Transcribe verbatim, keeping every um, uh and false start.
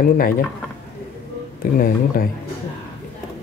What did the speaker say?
Nút này nhé, tức là nút này.